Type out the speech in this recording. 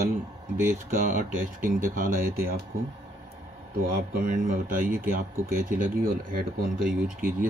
Base का testing दिखा रहे थे आपको, तो आप कमेंट में बताइए कि आपको कैसी लगी और हेडफोन का यूज कीजिए।